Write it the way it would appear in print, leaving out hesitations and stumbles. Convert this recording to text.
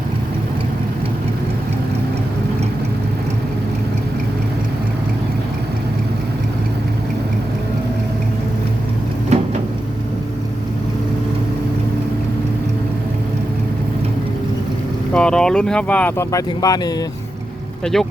ก็รอลุ้นครับว่าตอนไปถึงบ้านนี่ จะยก